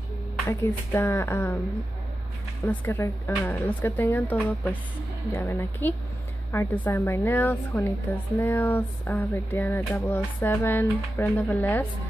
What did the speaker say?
Aquí está los que tengan todo, pues ya ven aquí. Art Design by Nails, Juanita's Nails, Viridiana 007, Brenda Velez.